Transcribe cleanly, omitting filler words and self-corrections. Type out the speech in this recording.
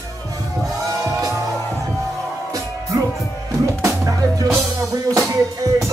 Look, now if you love that real shit,